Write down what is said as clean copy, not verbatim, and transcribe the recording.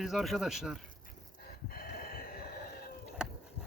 Arkadaşlar.